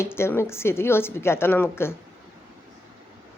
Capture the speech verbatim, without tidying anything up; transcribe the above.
Mix ചെയ്ത് യോജിപ്പിക്കാം കേട്ടോ നമുക്ക്.